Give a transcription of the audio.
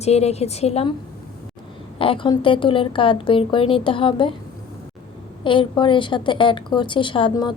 রেখেছিলাম। এখন তেঁতুলের কাত বের করে নিতে হবে। এরপর এর সাথে অ্যাড করছি স্বাদ মতো।